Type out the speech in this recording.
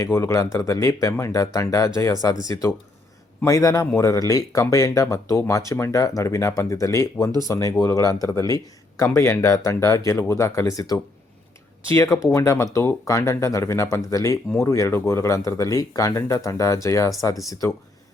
ಗೋಲುಗಳ ಅಂತರದಲ್ಲಿ ಪೆಮ್ಮಂಡ ತಂಡ ಜಯ ಸಾಧಿಸಿತು. ಮೈದಾನ 3ರಲ್ಲಿ ಕಂಬೆಯಂಡ ಮತ್ತು ಮಾಚಿಮಂಡ ನಡುವಿನ ಪಂದ್ಯದಲ್ಲಿ 1-0 ಗೋಲುಗಳ ಅಂತರದಲ್ಲಿ ಕಂಬೆಯಂಡ ತಂಡ ಗೆಲುವು ದಾಖಲಿಸಿತು. ಚಿಯಕಪೂವಂಡ ಮತ್ತು ಕಾಂಡಂಡ ನಡುವಿನ ಪಂದ್ಯದಲ್ಲಿ 3-2 ಗೋಲುಗಳ ಅಂತರದಲ್ಲಿ ಕಾಂಡಂಡ ತಂಡ ಜಯ ಸಾಧಿಸಿತು.